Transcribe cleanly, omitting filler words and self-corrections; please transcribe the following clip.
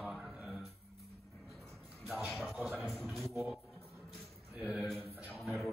Darci qualcosa nel futuro, facciamo un errore.